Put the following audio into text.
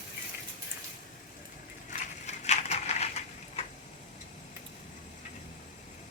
(no speech)